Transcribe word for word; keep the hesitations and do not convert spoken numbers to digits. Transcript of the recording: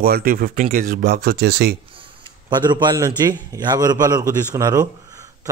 Quality fifteen kgs box వచ్చేసి పది రూపాయల నుంచి యాభై రూపాయల వరకు తీసుకున్నారు.